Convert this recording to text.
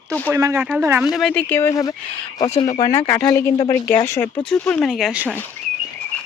পরিমাণ কাঁঠাল ধরে, আমাদের বাড়িতে কেউ এভাবে পছন্দ করে না। কাঁঠালে কিন্তু আবার গ্যাস হয়, প্রচুর পরিমাণে গ্যাস হয়।